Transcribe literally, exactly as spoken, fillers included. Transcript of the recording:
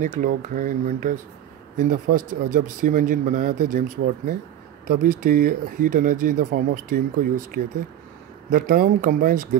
लोग हैं, inventors. In the first, जब स्टीम इंजन बनाया था जेम्स Watt ने, तभी heat energy in the form of steam को यूज़ किए थे। The term combines.